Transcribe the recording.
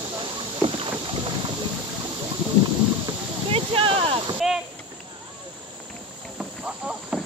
Good job. Uh-oh.